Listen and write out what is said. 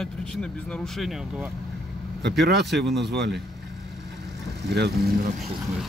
Причина без нарушения была. Операция вы назвали. Грязные номера пошел смотреть.